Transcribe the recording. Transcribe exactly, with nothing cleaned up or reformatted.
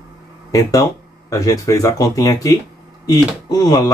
Então, a gente fez a continha aqui e uma